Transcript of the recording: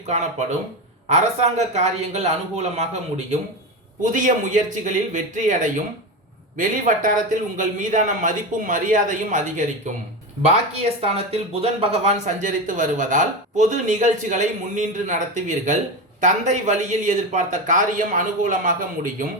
காணப்படும். அரசாங்க காரியங்கள் அனுகூலமாக முடியும். புதிய முயற்சிகளில் வெற்றியடையும். வெளி வட்டாரத்தில் உங்கள் மீதான மதிப்பும் மரியாதையும் அதிகரிக்கும். பாக்கியஸ்தானத்தில் புதன் பகவான் சஞ்சரித்து வருவதால் பொது நிகழ்ச்சிகளை முன்னின்று நடத்துவீர்கள். தந்தை வழியில் எதிர்பார்த்த காரியம் அனுகூலமாக முடியும்.